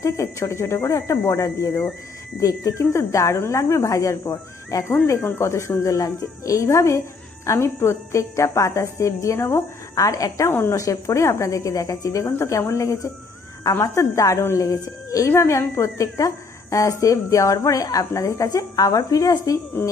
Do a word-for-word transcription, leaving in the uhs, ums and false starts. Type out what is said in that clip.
থেকে ছোট ছোট করে একটা বর্ডার দিয়ে দেবো। দেখতে কিন্তু দারুণ লাগবে ভাজার পর। এখন দেখুন কত সুন্দর লাগছে। এইভাবে আমি প্রত্যেকটা পাতা শেপ দিয়ে নেবো আর একটা অন্য শেপ করে আপনাদেরকে দেখাচ্ছি। দেখুন তো কেমন লেগেছে, আমার তো দারুণ লেগেছে। এইভাবে আমি প্রত্যেকটা শেপ দেওয়ার পরে আপনাদের কাছে আবার ফিরে আসছি।